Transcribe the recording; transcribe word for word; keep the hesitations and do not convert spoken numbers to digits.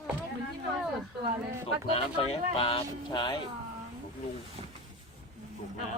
เหมือนที่นอนส่วนตัวเลย ตกน้ำไปให้ปลาใช้ ของลุง ตกน้ำ